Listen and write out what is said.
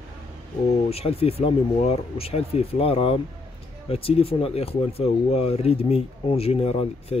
وشحال فيه في la mémoire وشحال فيه في la RAM. التليفون الاخوان فهو ريدمي en général.